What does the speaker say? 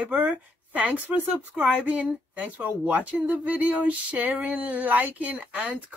Thanks for subscribing. Thanks for watching the video, sharing, liking, and